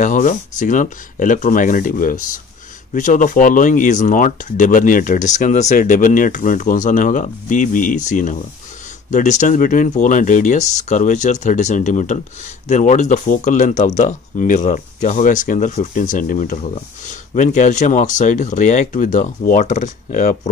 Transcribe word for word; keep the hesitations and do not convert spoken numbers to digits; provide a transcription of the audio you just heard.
क्या होगा signal? Electromagnetic waves. Which of the following is not debarniated? इसके अंदर से डेबर्निएटेड कौन सा नहीं होगा? B B E C नहीं होगा। The distance between pole and radius curvature thirty centimeter, then what is the focal length of the mirror? क्या होगा इसके अंदर? fifteen centimetre होगा। When calcium oxide react with the water.